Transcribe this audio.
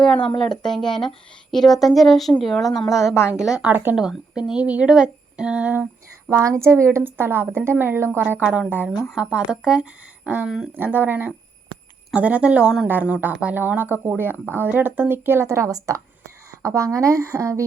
രൂപയാണ് നമ്മളെടുത്തതെങ്കിൽ അതിന് 25 ലക്ഷം രൂപയോളം നമ്മളത് ബാങ്കിൽ അടയ്ക്കേണ്ടി വന്നു. പിന്നെ ഈ വീട് വാങ്ങിച്ച വീടും സ്ഥലവും അതിന്റെ മുകളിലും കുറേ കടമുണ്ടായിരുന്നു. അപ്പോൾ അതൊക്കെ എന്താ പറയണേ, അതിനകത്ത് ലോണുണ്ടായിരുന്നു കേട്ടോ. അപ്പോൾ ആ ലോണൊക്കെ കൂടി ഒരിടത്തും നിൽക്കില്ലാത്തൊരവസ്ഥ. അപ്പോൾ അങ്ങനെ.